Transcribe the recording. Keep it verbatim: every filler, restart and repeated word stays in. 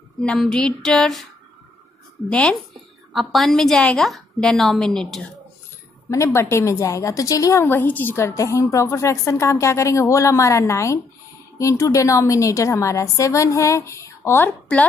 Numerator, then अपन में जाएगा denominator, माने बटे में जाएगा। तो चलिए हम वही चीज़ करते हैं। इम्प्रॉपर फ्रैक्शन का हम क्या करेंगे, होल हमारा nine into denominator हमारा सेवन है और प्लस।